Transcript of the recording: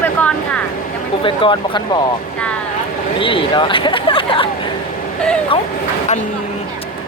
ไปก่อนค่ะ ยังไม่ กูไปก่อนบอกคันบอก จ้า นี่ดีเนาะ เอ้า อัน